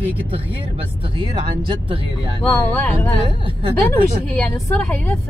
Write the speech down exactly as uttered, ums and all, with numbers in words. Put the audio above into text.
هيك تغيير، بس تغيير عن جد تغيير يعني. واو واعر واعر، بان وجهي يعني الصراحة الا.